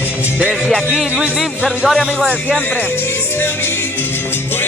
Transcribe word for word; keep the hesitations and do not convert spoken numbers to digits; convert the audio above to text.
Desde aquí, Luis Lim, servidor y amigo de siempre.